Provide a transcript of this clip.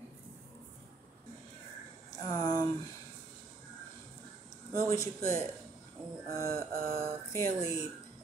What would you put? A fairly